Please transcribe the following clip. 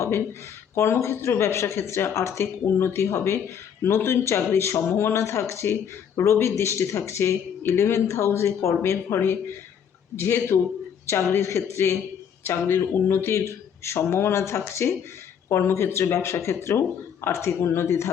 হবেন। কর্মক্ষেত্র, ব্যবসা ক্ষেত্রে আর্থিক উন্নতি হবে। নতুন চাকরির সম্ভাবনা থাকছে। রবির দৃষ্টি থাকছে 11th হাউসে, কর্মের ঘরে। যেহেতু চাকরির ক্ষেত্রে চাকরির উন্নতির সম্ভাবনা থাকছে, কর্মক্ষেত্রে, ব্যবসা ক্ষেত্রেও আর্থিক উন্নতি।